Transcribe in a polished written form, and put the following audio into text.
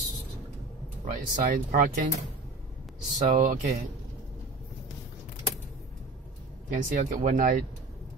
Right side parking. So okay, you can see, okay, when I